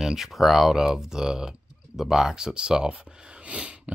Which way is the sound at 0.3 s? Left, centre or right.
Centre.